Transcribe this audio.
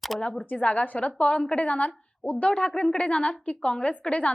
कोल्हापूरची जागा शरद पवारांकडे जाणार, उद्धव ठाकरेंकडे जाणार की काँग्रेसकडे जाणार?